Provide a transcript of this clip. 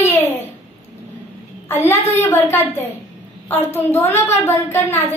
ये है। अल्लाह तुझे बरकत दे और तुम दोनों पर बरकत नाज़िल।